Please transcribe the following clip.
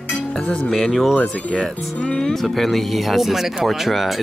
That's as manual as it gets. So apparently he has this Portra.